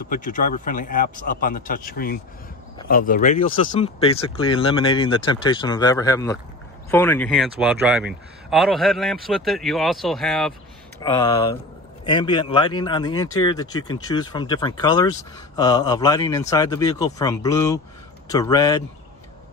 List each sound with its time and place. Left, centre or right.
0.1 s a man's voice: left; by 10.5 s centre
11.0 s speech: centre